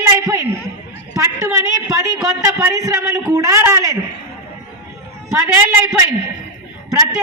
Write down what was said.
అయిపోయింది. పట్టుమని 10 కొత్త పరిశ్రమలు కూడా రాలేదు. 10 ఏళ్ళు అయిపోయింది. ప్రత్యేక.